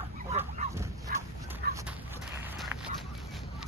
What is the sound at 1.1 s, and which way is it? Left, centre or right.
Dog, right.